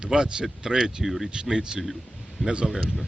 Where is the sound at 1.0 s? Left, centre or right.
Centre.